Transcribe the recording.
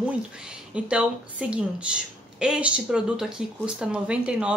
Muito. Então, seguinte, este produto aqui custa R$ 99.